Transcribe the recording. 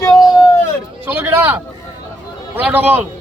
16 গেরা। পোলা ডবল।